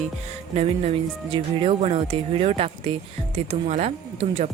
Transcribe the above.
नवीन नवीन जे व्हिडिओ बनवते, व्हिडिओ टाकते, ते तुम्हाला तुमच्या.